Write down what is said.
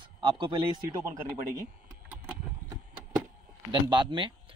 आपको पहले ये सीट ओपन करनी पड़ेगी, then बाद में।